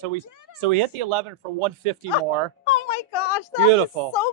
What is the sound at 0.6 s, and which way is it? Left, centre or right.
Speech, right.